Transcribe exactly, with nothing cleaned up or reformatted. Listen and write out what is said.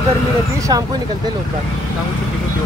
गर्मी रहती है, शाम को ही निकलते हैं लोग बाहर। शाम को छुट्टी छुट्टी।